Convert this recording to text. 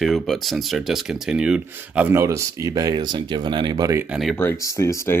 But since they're discontinued, I've noticed eBay isn't giving anybody any breaks these days.